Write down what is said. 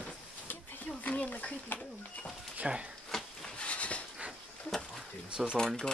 Get video of me in the creepy room. Okay. So is Lauren going?